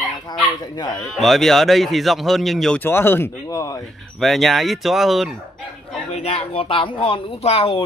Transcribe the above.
Tha hồ chạy nhảy. Bởi vì ở đây thì rộng hơn nhưng nhiều chó hơn. Đúng rồi. Về nhà ít chó hơn. Về nhà có 8 con cũng tha hồ.